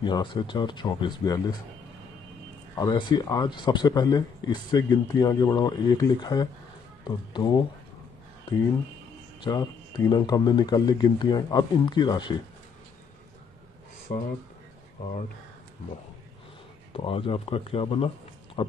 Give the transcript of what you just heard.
यहाँ से 4, 24, 42। अब ऐसी आज सबसे पहले इससे गिनती आगे बढ़ाओ, 1 लिखा है तो 2 3 4, 3 अंक हमने निकाल लिए गिनती। अब इनकी राशि 7 8 9। तो आज आपका क्या बना? अब।